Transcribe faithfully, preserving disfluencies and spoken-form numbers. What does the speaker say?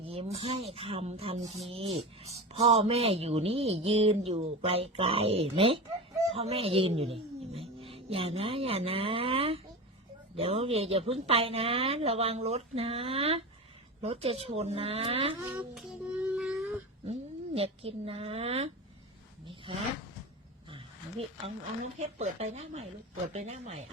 ยิ้มให้คำทันที พ่อแม่อยู่นี่ยืนอยู่ไกลๆไหมพ่อแม่ยืนอยู่นี่เห็นไหมอย่านะ อย่านะ เดี๋ยวเดี๋ยวอย่าเพิ่งไปนะ ระวังรถนะ รถจะชนนะ อืมอย่ากินนะ เห็นไหมคะ อ่าเอาพี่เอาเอาน้ำเพชรเปิดไปหน้าใหม่ลูกเปิดไปหน้าใหม่